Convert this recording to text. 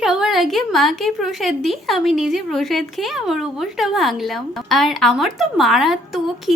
সবার আগে মাকে প্রসাদ দিই, আমি নিজে প্রসাদ খেয়ে আমার উপোসটা ভাঙলাম। আর আমার তো মারাত্মক।